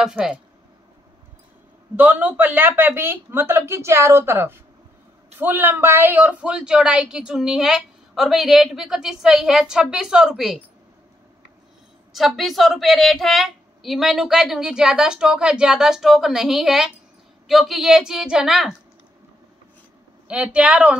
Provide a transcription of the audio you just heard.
है, दोनों पल्ला पे भी, मतलब कि चारों तरफ फुल लंबाई और फुल चौड़ाई की चुन्नी है। और भाई रेट भी कति सही है, 2600 रुपये, 2600 रुपये रेट है। ये मैं न्यू कह दूंगी ज्यादा स्टॉक है, ज्यादा स्टॉक नहीं है, क्योंकि ये चीज है ना, तैयार होने।